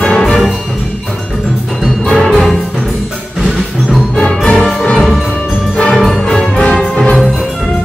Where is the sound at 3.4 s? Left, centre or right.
Centre.